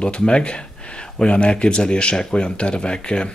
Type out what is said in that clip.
Meg, olyan elképzelések, olyan tervek.